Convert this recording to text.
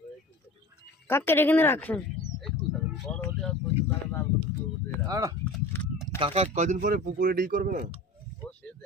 কাকে এখানে রাখবেন। আর কাকা কয়দিন পরে পুকুরে ডি করবে না?